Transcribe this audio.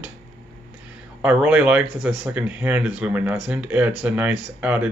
I really like that the second hand is luminescent. It's a nice added